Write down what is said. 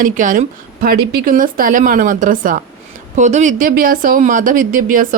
ക്കാനും പഠിപ്പിക്കുന്ന സ്ഥലമാണ് മദ്രസ. പൊതുവിദ്യാഭ്യാസവും മതവിദ്യാഭ്യാസവും.